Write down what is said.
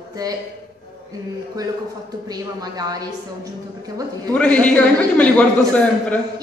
Volte quello che ho fatto prima, magari se ho aggiunto, perché a volte io Pure io, infatti me li guardo sempre.